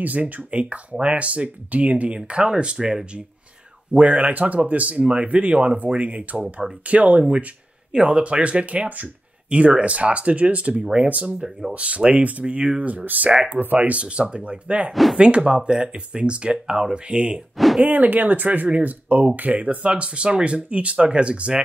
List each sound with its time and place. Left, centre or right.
0.0 s speech: right
7.9 s speech: right
9.5 s speech: right
11.1 s speech: right
12.8 s speech: right
13.7 s speech: right
14.9 s speech: centre
15.1 s speech: right
17.8 s speech: right